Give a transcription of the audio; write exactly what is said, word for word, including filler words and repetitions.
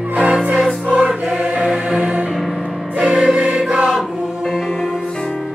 Et ex corde diligamus.